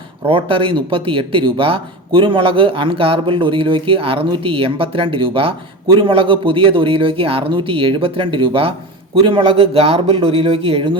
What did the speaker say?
Rotary 38 രൂപ. കുരുമുളക് ungarbled ഒരു കിലോയ്ക്ക് 682 രൂപ. കുരുമുളക് പുതിയത് ഒരു കിലോയ്ക്ക് 672 രൂപ. കുരുമുളക് ഗാർബിൾഡ് ഒരു കിലോയ്ക്ക്.